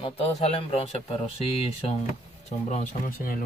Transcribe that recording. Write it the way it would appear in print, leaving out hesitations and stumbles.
No todos salen bronce, pero sí son bronce. Vamos a enseñarle.